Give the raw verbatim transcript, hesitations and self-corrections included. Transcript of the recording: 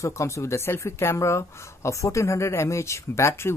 Comes with a selfie camera, a fourteen hundred milliamp hour battery.